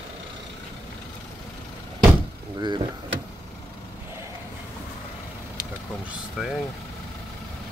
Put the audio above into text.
Двери в таком же состоянии.